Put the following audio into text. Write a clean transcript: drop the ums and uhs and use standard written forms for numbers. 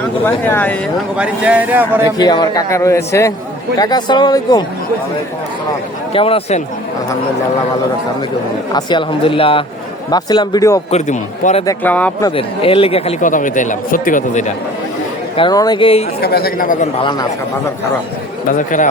দেখি আমার কাকা রয়েছে। কাকা আসসালামু আলাইকুম, কেমন আছেন? আলহামদুলিল্লাহ, আল্লাহ ভালো রাখছে। আপনি কেমন? আছি আলহামদুলিল্লাহ। ভাবছিলাম ভিডিও অফ করে দিব, পরে দেখলাম আপনাদের এর লেগে খালি কথা কইতে এলাম, সত্যি কথা যেটা, কারণ অনেকেই আজকে বেচা কিনা বাজার ভালো না, আজকে বাজার খারাপ। বাজার খারাপ।